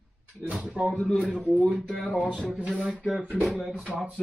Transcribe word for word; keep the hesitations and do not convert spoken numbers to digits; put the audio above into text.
Yes, det går, det lyder lidt rodet. Det er det også. Jeg kan heller ikke uh, finde ud af det snart.